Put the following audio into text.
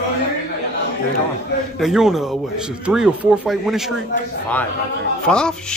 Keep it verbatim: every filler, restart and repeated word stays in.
Get it on. Now you're on a what? Is it three or four fight winning streak? Five, I think. Five?